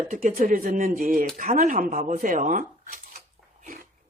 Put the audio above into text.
어떻게 절여졌는지 간을 한번 봐보세요.